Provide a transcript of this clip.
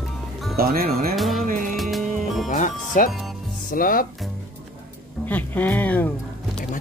Tone none none. Buka set slot. Hehe.